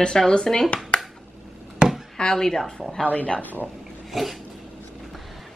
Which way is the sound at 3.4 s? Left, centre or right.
Left.